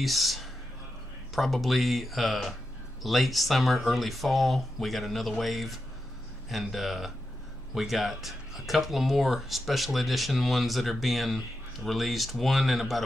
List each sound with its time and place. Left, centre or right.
0.0 s speech: centre